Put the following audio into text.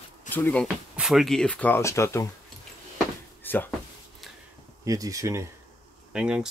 Entschuldigung, voll GFK-Ausstattung. So, hier die schöne Eingangs.